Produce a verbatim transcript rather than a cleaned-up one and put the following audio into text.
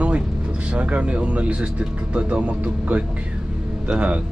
No hitto, tässä on käynyt niin onnellisesti, että taitaa mahtua kaikki tähän.